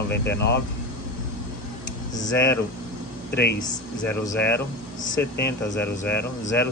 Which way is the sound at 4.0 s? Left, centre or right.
Centre.